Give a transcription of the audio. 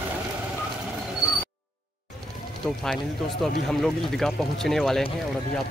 तो फाइनली दोस्तों अभी हम लोग ईदगाह पहुंचने वाले हैं और अभी आप।